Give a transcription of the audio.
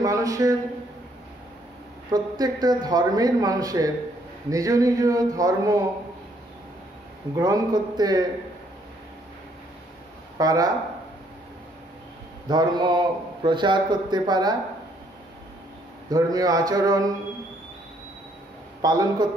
মানুষের, প্রত্যেকটা ধর্মের মানুষের নিজ নিজ ধর্ম গ্রহণ করতে পারা, ধর্ম প্রচার করতে পারা, ধর্মীয় আচরণ পালন করতে।